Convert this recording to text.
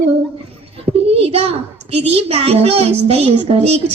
ఇదా, ఇది బ్యాంక్ లో ఇస్తే నీకు.